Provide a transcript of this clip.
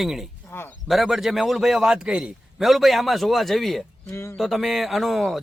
રીંગણી. હા. બરાબર છે. મેહુલભાઈએ વાત કરી. મેહુલભાઈ, આમાં જોવા જઈએ તો તમે આનો